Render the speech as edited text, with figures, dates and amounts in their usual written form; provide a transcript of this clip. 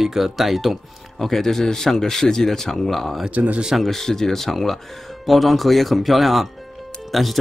一个带动。OK，这是上个世纪的产物了啊，真的是上个世纪的产物了。包装盒也很漂亮啊，但是这。